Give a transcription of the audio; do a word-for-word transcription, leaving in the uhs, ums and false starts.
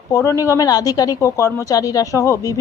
পৌর নিগমের আধিকারিক ও কর্মচারীরা সহ বিভিন্ন।